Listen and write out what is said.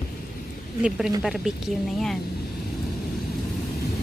Libreng barbecue na yan.